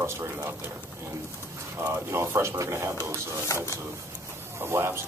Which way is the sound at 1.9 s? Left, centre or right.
Right.